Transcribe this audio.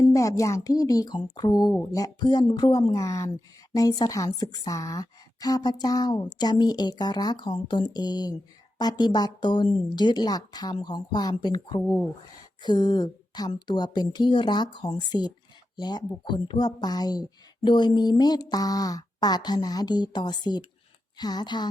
เป็นแบบอย่างที่ดีของครูและเพื่อนร่วมงานในสถานศึกษา ข้าพเจ้าจะมีเอกลักษณ์ของตนเอง ปฏิบัติตนยึดหลักธรรมของความเป็นครู คือทำตัวเป็นที่รักของศิษย์และบุคคลทั่วไป โดยมีเมตตาปรารถนาดีต่อศิษย์ หาทาง